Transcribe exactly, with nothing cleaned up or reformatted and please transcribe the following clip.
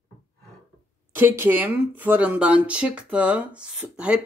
Kekim fırından çıktı. Hep.